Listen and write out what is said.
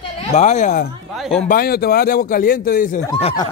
Vaya, un baño te va a dar de agua caliente, dice.